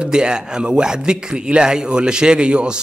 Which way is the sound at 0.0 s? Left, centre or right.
Centre.